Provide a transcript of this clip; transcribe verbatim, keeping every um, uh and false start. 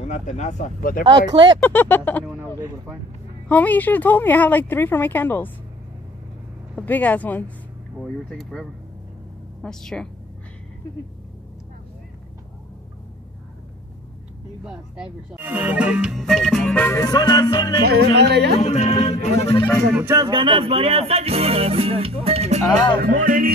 Una tenaza. But they're A clip. That's the only one I was able to find. Homie, you should have told me. I have like three for my candles. The big ass ones. Well, you were taking forever. That's true. You about to stab yourself. Muchas ganas, varias ayudas. Ah.